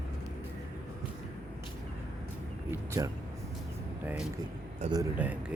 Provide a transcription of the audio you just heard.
Kitchen tank, അതൊരു tank.